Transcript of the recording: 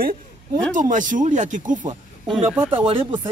Mtu mashuhuri akikufa unapata warembo.